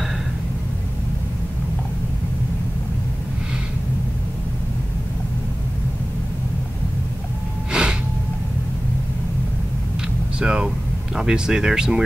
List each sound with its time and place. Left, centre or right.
7.7 s gasp: centre
10.4 s a sound: centre
11.1 s speech: centre